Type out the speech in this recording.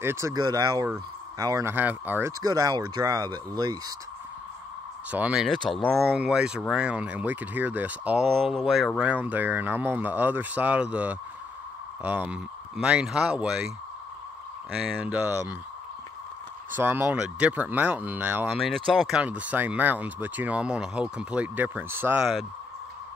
It's a good hour, hour and a half, or it's a good hour drive at least. So, I mean, it's a long ways around, and we could hear this all the way around there. And I'm on the other side of the main highway, and so I'm on a different mountain now. I mean, it's all kind of the same mountains, but, you know, I'm on a whole complete different side.